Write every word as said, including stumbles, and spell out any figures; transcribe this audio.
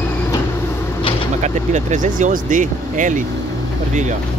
Uma Caterpillar trezentos e onze D L. Pode ver ali, ó.